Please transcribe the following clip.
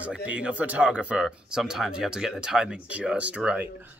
It's like being a photographer. Sometimes you have to get the timing just right.